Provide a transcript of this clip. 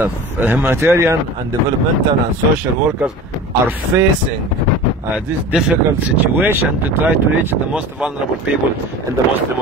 Humanitarian and developmental and social workers are facing this difficult situation to try to reach the most vulnerable people in the most remote.